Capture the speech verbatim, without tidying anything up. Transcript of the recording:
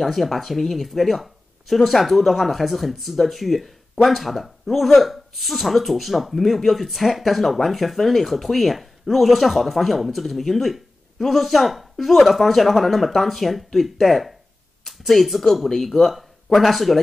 阳线把前面阴线给覆盖掉。所以说下周的话呢，还是很值得去观察的。如果说市场的走势呢，没有必要去猜，但是呢，完全分类和推演。如果说向好的方向，我们这里怎么应对？如果说向弱的方向的话呢，那么当前对待这一只个股的一个观察视角来。